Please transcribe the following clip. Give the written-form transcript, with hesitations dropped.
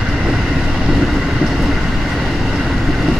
(no speech)